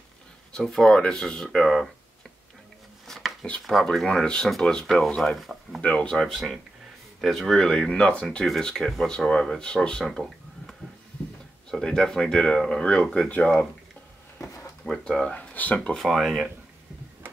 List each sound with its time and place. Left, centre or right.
0.6 s speech: centre
3.1 s a sound: centre
3.9 s speech: centre
5.8 s speech: centre
11.7 s speech: centre
14.4 s a sound: left
14.9 s speech: centre
15.3 s speech: left
15.9 s speech: centre